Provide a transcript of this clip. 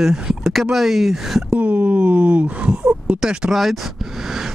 Acabei o test ride.